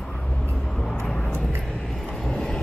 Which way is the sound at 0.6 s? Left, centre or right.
Centre.